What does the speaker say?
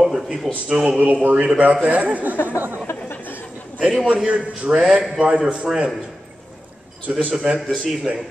There are people still a little worried about that. Anyone here dragged by their friend to this event this evening?